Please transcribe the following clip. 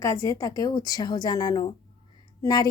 কাজে তাকে উৎসাহ জানানো। নারী।